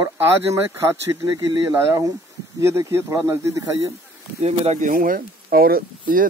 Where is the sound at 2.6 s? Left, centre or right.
Right.